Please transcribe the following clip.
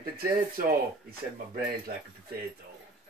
Potato. He said my brain's like a potato.